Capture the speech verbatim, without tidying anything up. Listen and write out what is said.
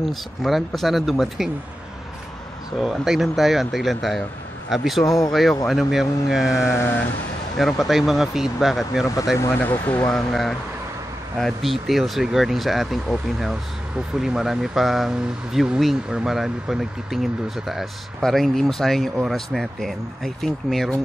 Marami pa sana dumating. So, antay lang tayo, antay lang tayo. Abisuhan ko kayo kung ano merong uh, meron pa tayong mga feedback at meron pa tayong mga nakukuhang uh, uh, details regarding sa ating open house. Hopefully marami pang viewing or marami pang nagtitingin doon sa taas. Para hindi masayang yung oras natin, I think merong